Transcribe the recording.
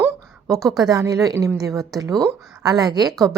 ఒక్కొక్క దానిలో 8 ఒత్తులు, అలాగే కొబ్బరి.